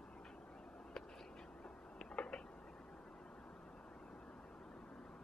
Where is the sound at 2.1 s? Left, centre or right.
Left.